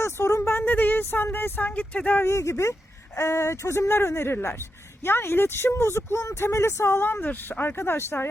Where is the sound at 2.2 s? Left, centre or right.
Left.